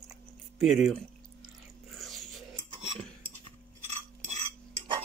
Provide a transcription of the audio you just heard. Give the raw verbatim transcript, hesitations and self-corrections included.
В перьях.